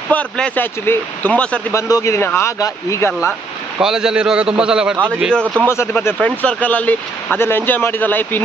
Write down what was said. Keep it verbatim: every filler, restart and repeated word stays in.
Super place actually. ತುಂಬಾ ಸರ್ತಿ ಬಂದು ಹೋಗಿದ್ದೀನಿ ಆಗ, ಈಗಲ್ಲ. ಕಾಲೇಜಲ್ಲಿ ಇರುವಾಗ ತುಂಬಾ ಸಲ ಬರ್ತಿದ್ವಿ. ಕಾಲೇಜ್ ತುಂಬಾ ಸರ್ತಿ ಬರ್ತೇವೆ. ಫ್ರೆಂಡ್ ಸರ್ಕಲ್ ಅಲ್ಲಿ ಅದೆಲ್ಲ ಎಂಜಾಯ್ ಮಾಡಿದ ಲೈಫ್.